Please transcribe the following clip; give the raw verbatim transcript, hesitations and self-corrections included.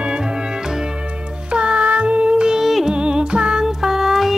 ฟังยิ่งฟังไป